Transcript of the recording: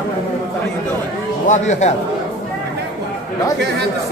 How you doing? Love your hat. Can't have to.